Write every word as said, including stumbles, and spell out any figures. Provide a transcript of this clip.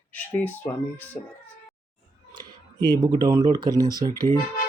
Shri Swami Samarth. E book download करण्यासाठी.